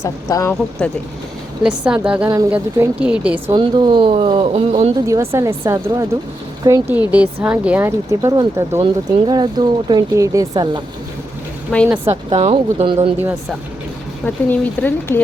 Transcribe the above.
ಆಗ್ತಾ ಹೋಗ್ತದೆ. ಲೆಸ್ ಆದಾಗ ನಮಗೆ ಅದು 28 ಡೇಸ್, ಒಂದು ಒಂದು ದಿವಸ ಲೆಸ್ ಆದರೂ ಅದು 28 ಡೇಸ್, ಹಾಗೆ ಆ ರೀತಿ ಬರುವಂಥದ್ದು. ಒಂದು ತಿಂಗಳದ್ದು 28 ಡೇಸ್ ಅಲ್ಲ, ಮೈನಸ್ ಆಗ್ತಾ ಹೋಗುದು ಒಂದೊಂದು ದಿವಸ. ಮತ್ತು ನೀವು ಇದರಲ್ಲಿ ಕ್ಲಿಯರ್.